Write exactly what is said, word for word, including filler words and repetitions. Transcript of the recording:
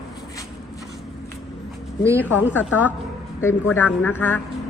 มีของสต็อกเต็มโกดังนะคะ